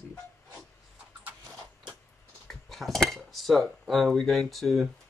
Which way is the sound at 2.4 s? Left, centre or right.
Centre.